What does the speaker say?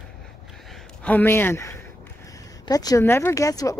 Oh man, bet you'll never guess what